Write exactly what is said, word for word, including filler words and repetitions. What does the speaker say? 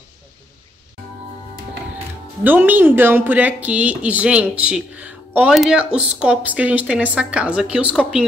Domingão por aqui e, gente, olha os copos que a gente tem nessa casa. Aqui os copinhos.